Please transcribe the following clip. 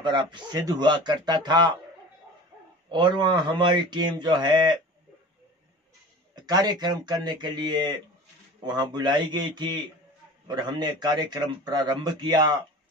बड़ा प्रसिद्ध हुआ करता था और वहाँ हमारी टीम जो है कार्यक्रम करने के लिए वहाँ बुलाई गई थी और हमने कार्यक्रम प्रारंभ किया।